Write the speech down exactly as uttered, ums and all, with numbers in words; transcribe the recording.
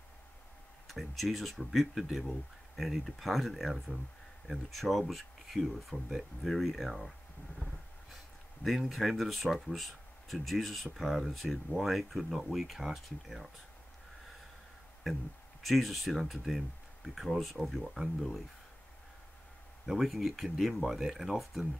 And Jesus rebuked the devil, and he departed out of him, and the child was cured from that very hour. Then came the disciples to Jesus apart and said, Why could not we cast him out? And Jesus said unto them, Because of your unbelief. Now we can get condemned by that, and often